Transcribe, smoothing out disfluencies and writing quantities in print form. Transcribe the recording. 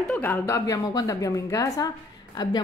Caldo caldo abbiamo, quando abbiamo in casa? Abbiamo.